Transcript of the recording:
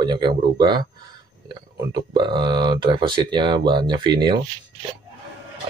Banyak yang berubah. Ya, untuk driver seatnya bahannya vinyl. Ya.